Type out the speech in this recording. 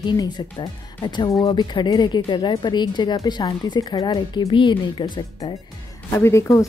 ही नहीं सकता है। अच्छा, वो अभी खड़े रह के कर रहा है, पर एक जगह पे शांति से खड़ा रह के भी ये नहीं कर सकता है। अभी देखो।